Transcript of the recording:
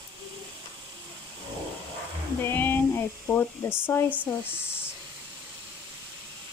Then I put the soy sauce.